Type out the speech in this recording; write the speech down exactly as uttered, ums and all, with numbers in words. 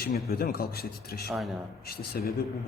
Yapıyor değil mi? Kalkışta titreşim. Aynen abi. İşte sebebi bu.